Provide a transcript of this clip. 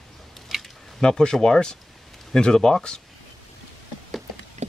Now push the wires into the box.